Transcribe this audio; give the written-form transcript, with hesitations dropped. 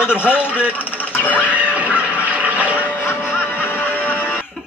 Hold it, hold it!